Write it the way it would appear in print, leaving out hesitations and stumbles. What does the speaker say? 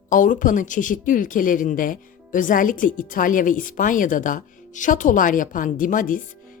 Avrupa'nın çeşitli ülkelerinde, özellikle İtalya ve İspanya'da da şatolar yapan Dimadis,